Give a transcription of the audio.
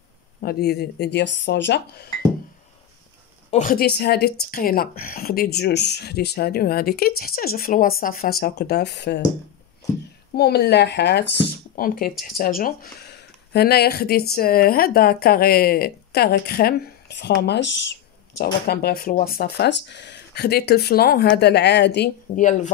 هذه ديال الصوجه. وخديت هذه الثقيلة، خديت جوج، خديت هذه وهذه، كيتحتاجوا في الوصفات هكذا، في مملحات ممكن تحتاجوا. هنايا خديت هذا carré crème fromage، حتى هو كنبغي في الوصفات. خديت ال flan هذا العادي ديال.